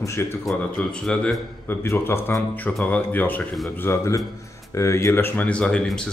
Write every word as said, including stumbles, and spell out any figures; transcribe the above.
altmış yeddi kvadrat ölçüdədir və bir otaqdan iki otağa ideal şəkildə düzəldilib. E, yerləşməni izah eləyim sizə.